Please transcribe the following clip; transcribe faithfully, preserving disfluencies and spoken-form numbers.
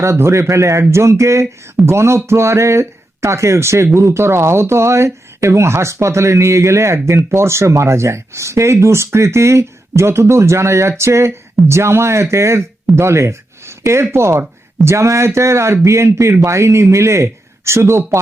ধরে ফেলে একজনকে, গণপ্রহারে তাকে সে গুরুতর আহত হয় এবং হাসপাতালে নিয়ে গেলে একদিন পর সে মারা যায়। এই দুষ্কৃতী যতদূর জানা যাচ্ছে জামায়াতের দলের। এরপর জামায়াতের আর বিএনপির বাহিনী মিলে শুধু।